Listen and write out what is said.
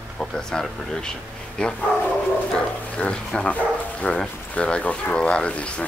Hope that's not a prediction. Yep. Good, good, good, good. I go through a lot of these things.